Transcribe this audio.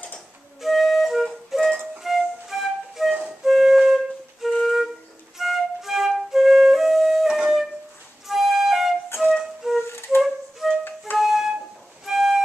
(no speech)